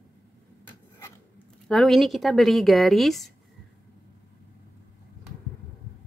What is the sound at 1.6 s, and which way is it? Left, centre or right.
Speech, centre.